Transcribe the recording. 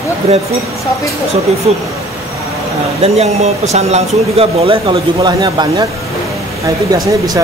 GrabFood, Shopee Food. Nah, dan yang mau pesan langsung juga boleh kalau jumlahnya banyak. Nah, itu biasanya bisa